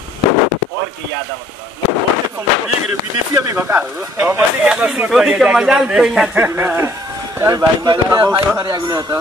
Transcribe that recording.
और की याद आवत रहा। विदेशी अभी का हो। हमनी के नसीब तोरी के मजाल कोई ना छी ना। अरे भाई, भाई घरे आगुले त।